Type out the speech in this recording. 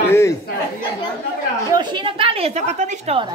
Ei. O China tá ali, tá contando história.